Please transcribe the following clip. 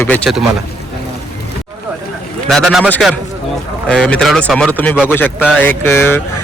शुभेच्छा तुम्हाला. दादा नमस्कार. मित्रांनो, समोर तुम्ही बघू शकता एक.